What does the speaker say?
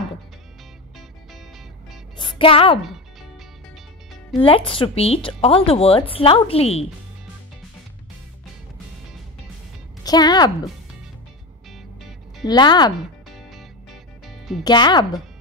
Scab. Let's repeat all the words loudly. Cab, lab, gab.